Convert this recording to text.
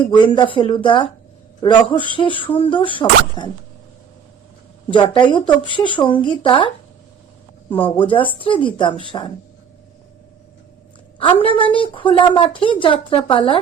গোয়েন্দা ফেলুদা, রহস্যের সুন্দর সমাধান। জটায়ু তোপসে সঙ্গী তার, মগজাস্ত্রে দিতাম শান। আমরা মানে খোলা মাঠে যাত্রাপালার।